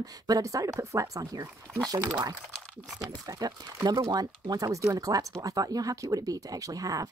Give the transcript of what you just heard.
But I decided to put flaps on here. Let me show you why. Stand this back up. Number one, once I was doing the collapsible, I thought, you know, how cute would it be to actually have